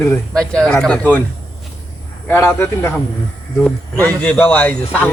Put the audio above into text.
এড়াতে তিনটা খামু। এই যে বাবা, এই যে।